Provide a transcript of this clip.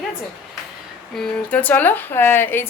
ঠিক আছে। তো চলো, এই।